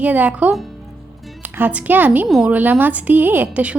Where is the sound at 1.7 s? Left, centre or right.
Right.